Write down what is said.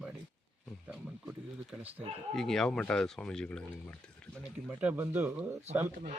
ಮಾಡಿ ತಗೊಂಬಂದು ಕೊಟ್ಟಿದ್ದು, ಕಳಿಸ್ತಾ ಇದ್ದೀವಿ. ಈಗ ಯಾವ ಮಠ ಸ್ವಾಮೀಜಿಗಳು ಇದು ಮಾಡ್ತಿದ್ರು? ಮನೆಗೆ ಮಠ ಬಂದು.